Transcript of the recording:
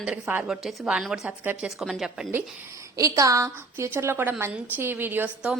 అందరికి ఫార్వర్డ్ చేసి వాళ్ళని కూడా సబ్స్క్రైబ్ చేసుకోమని చెప్పండి. ఇక ఫ్యూచర్లో కూడా మంచి వీడియోస్తో.